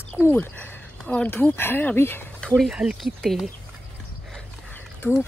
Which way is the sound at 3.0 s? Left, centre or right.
Centre.